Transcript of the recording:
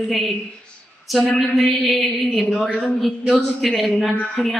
Solamente el ingeniero Longitos que de una